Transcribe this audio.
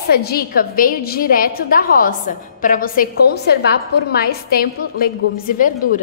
Essa dica veio direto da roça, para você conservar por mais tempo legumes e verduras.